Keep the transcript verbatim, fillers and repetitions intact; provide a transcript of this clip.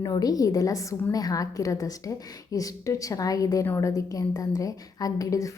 ನೋಡಿ, ಇದೆಲ್ಲ ಸುಮ್ಮನೆ ಹಾಕಿರೋದಷ್ಟೇ. ಎಷ್ಟು ಚೆನ್ನಾಗಿದೆ ನೋಡೋದಕ್ಕೆ ಅಂತಂದರೆ ಆ ಗಿಡದ.